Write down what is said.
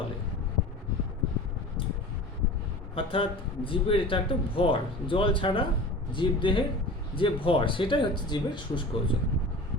অর্থাৎ জীবের এটা একটা ভর, জল ছাড়া জীবদেহের যে ভর সেটাই হচ্ছে জীবের শুষ্ক ওজন।